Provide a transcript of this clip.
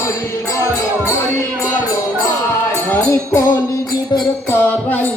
হরি বলো হরি বলো ভাই। হরি কলি জীবের তরাই।